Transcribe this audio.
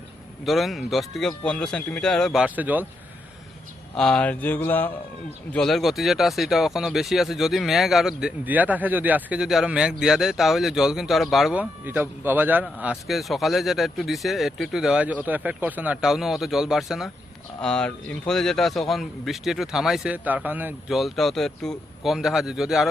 ধরুন 10 থেকে 15 সেন্টিমিটার আরও বাড়ছে জল। আর যেগুলা জলের গতি যেটা আছে, এটা এখনও বেশি আছে। যদি মেঘ আরও দিয়া থাকে, যদি আজকে যদি আরও মেঘ দিয়া দেয়, তাহলে জল কিন্তু আরও বাড়বো, এটা ভাবা যার। আজকে সকালে যেটা একটু দিছে, একটু একটু দেওয়া অত এফেক্ট করছে না, টাউনও অত জল বাড়ছে না। আর ইম্ফলে যেটা আছে, এখন বৃষ্টি একটু থামাইছে, তার কারণে জলটা অত একটু কম দেখা যায়। যদি আরও